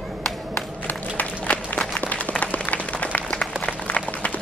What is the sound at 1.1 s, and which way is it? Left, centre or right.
Applause, left.